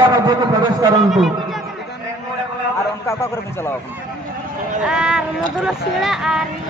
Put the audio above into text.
ମଧ୍ୟକୁ ପ୍ରବେଶ କରନ୍ତୁ। ᱟᱨ ᱚᱱᱠᱟ ᱚᱠᱟ ᱠᱚᱨᱮ ᱵᱤᱱ ᱪᱟᱞᱟᱣ ᱟᱠᱟᱱᱟ? ᱟᱨ ᱢᱚᱫᱷᱩᱱᱟᱥᱤᱲᱟ ᱟᱨ।